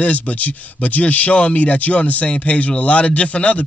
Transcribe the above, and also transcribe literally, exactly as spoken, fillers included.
This, but you but you're showing me that you're on the same page with a lot of different other